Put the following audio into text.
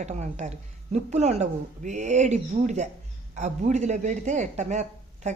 అంటారు. నిప్పులు ఉండవు, వేడి బూడిద. ఆ బూడిదలో పెడితే ఇట్ట మెత్తగా.